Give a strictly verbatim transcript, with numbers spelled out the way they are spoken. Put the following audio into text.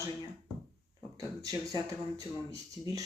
Тобто, чи взяти вам в цьому місяці більше.